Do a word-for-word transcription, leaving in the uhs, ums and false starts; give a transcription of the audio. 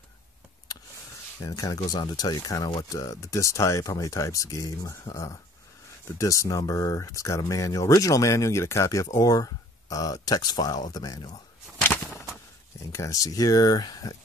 And it kind of goes on to tell you kind of what uh, the disc type, how many types of game, uh, the disc number. It's got a manual, original manual you get a copy of, or a text file of the manual. And you can kind of see here,